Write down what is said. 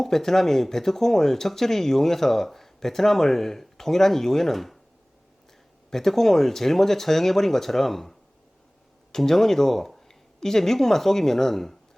베트남이 베트콩을 적절히 이용해서 베트남을 통일한 이후에는 베트콩을 제일 먼저 처형해버린 것처럼 김정은이도 이제 미국만 속이면은